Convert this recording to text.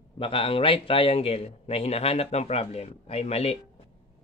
Baka ang right triangle na hinahanap ng problem ay mali.